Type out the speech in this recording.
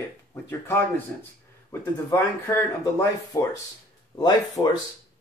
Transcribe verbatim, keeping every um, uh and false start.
With your cognizance, with the divine current of the life force. Life force.